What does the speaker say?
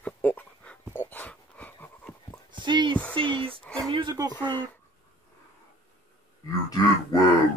Seize, seize the musical fruit. You did well.